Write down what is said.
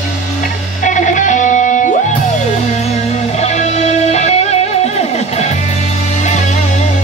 (no speech)